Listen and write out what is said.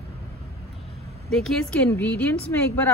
देखिए इसके इंग्रेडिएंट्स मैं एक बार।